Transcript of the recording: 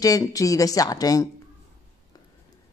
针织一个下针。